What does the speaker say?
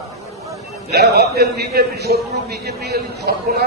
যারা ভাবছেন বিজেপি শত্রু, বিজেপি সর্বনাশ।